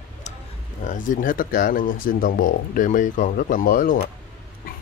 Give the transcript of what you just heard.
Zin hết tất cả này nha, zin toàn bộ, demi còn rất là mới luôn ạ.